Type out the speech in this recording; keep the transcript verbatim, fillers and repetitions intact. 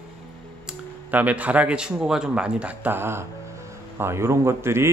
그 다음에 다락의 층고가 좀 많이 낮다. 아, 요런 것들이.